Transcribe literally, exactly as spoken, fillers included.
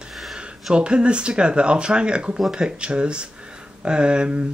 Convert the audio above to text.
So I'll pin this together. I'll try and get a couple of pictures. Um,